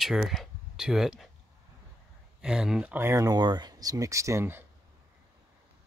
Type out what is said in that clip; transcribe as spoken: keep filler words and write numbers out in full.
To it, and iron ore is mixed in.